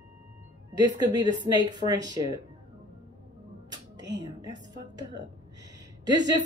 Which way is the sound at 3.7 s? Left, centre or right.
Centre.